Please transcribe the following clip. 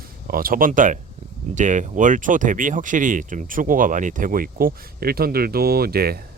저번 달 이제 월초 대비 확실히 좀 출고가 많이 되고 있고 1톤들도 이제